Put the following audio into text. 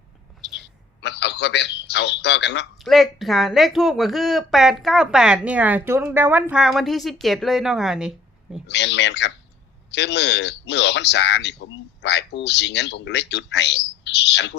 มันเอาค่อยไปเอาต่อกันเนาะ เลขค่ะ เลขธูปก็คือ 898 นี่ค่ะ จุดตั้งแต่วันพระวันที่ 17 เลยเนาะค่ะนี่ แม่นแม่นครับ คือมื้อออกพรรษานี่ผมไหว้ปู่สีเงิน ผมก็เลยจุดให้ คันผู้